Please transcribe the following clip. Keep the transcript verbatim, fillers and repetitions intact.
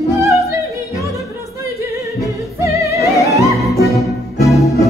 Возле меня до красной девицы.